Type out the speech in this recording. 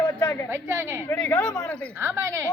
வச்சாங்க. வச்சாங்க. விடிகாலமானது. ஆமாங்க.